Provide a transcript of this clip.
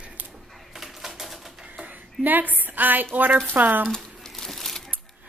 Next, I order from